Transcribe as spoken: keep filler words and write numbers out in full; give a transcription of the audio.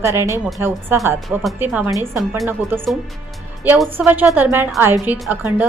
कार्याने मोठ्या उत्साहात व भक्तिभावाने संपन्न होत असून या उत्सवाच्या दरम्यान आयोजित अखंड.